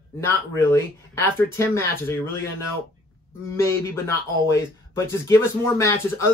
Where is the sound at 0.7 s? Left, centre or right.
Centre.